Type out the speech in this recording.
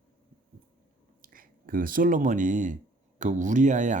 그 솔로몬이 그 우리아의.